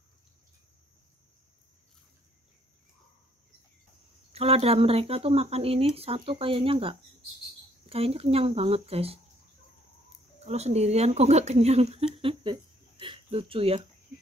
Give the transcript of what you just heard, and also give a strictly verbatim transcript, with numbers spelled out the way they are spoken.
Kalau ada mereka tuh makan ini satu kayaknya nggak, kayaknya kenyang banget guys. Kalau sendirian kok nggak kenyang. Lucu ya.